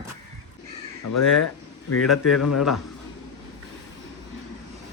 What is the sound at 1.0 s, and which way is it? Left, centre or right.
A man's voice, left.